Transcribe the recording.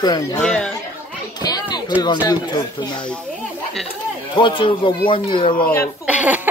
Thing, huh? Yeah. Put it on YouTube tonight. Torture of a 1-year-old.